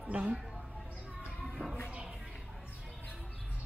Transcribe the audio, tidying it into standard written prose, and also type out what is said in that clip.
Lang.